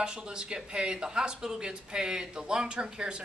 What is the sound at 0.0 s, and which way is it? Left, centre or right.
Speech, centre.